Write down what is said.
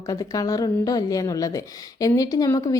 അത് കളറുണ്ടോ ഇല്ലേ എന്നുള്ളത്. എന്നിട്ട് നമുക്ക്.